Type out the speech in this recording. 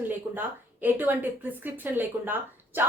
లేకుండా, ఎటువంటి ప్రిస్క్రిప్షన్ లేకుండా.